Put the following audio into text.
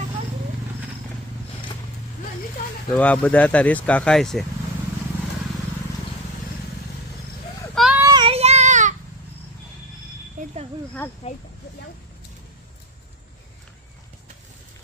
તો આ બધા હતા રિસ્કા ખાય છે. એ તો હું હાથ ખાઈ.